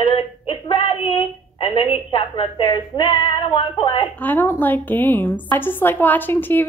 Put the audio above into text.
I'd be like, it's ready. And then you'd shout from upstairs, nah, I don't want to play. I don't like games. I just like watching TV.